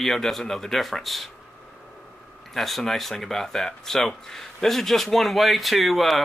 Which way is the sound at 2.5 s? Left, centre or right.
Centre.